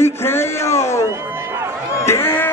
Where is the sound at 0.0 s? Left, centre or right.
Left.